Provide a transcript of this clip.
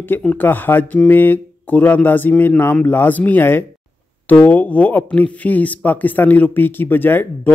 कि उनका हज में कुराअंदाज़ी में नाम लाजमी आए तो वो अपनी फ़ीस पाकिस्तानी रुपी की बजाय।